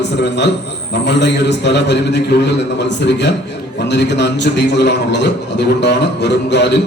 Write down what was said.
മത്സരം എന്നാൽ നമ്മളുടെ ഈ ഒരു സ്ഥല പരിമിതിക്കുള്ളിൽ നിന്ന് മത്സരിക്കാൻ വന്നിരിക്കുന്ന 5 ടീമുകളാണുള്ളത്. അതുകൊണ്ടാണ് വെറും കാലിൽ.